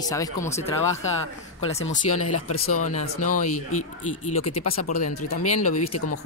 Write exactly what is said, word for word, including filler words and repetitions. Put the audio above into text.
Sabés cómo se trabaja con las emociones de las personas, ¿no? Y, y, y, y lo que te pasa por dentro. Y también lo viviste como